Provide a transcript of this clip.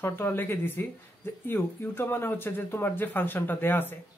শর্তটা লিখে দিছি যে ইউটা মানে হচ্ছে যে তোমার যে ফাংশনটা দেয়া আছে।